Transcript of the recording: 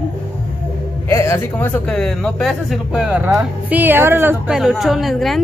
Así como eso que no pesa, sí lo puede agarrar. Sí, ahora los peluchones grandes.